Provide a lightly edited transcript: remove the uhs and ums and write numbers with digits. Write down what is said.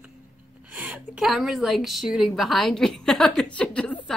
The camera's like shooting behind me now because you're just